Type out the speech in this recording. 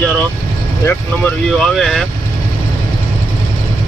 નજારો એક number view આવે છે.